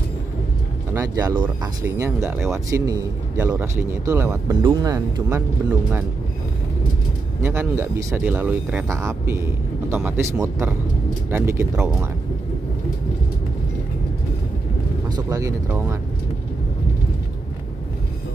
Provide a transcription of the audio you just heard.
Karena jalur aslinya nggak lewat sini, jalur aslinya itu lewat bendungan, cuman bendungannya kan nggak bisa dilalui kereta api, otomatis muter dan bikin terowongan. Masuk lagi nih terowongan.